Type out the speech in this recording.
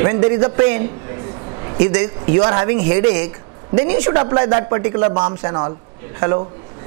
When there is a pain. If you are having headache, then you should apply that particular balms and all. Hello?